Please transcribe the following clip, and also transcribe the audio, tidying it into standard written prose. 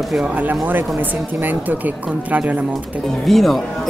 Proprio all'amore come sentimento che è contrario alla morte. Il vino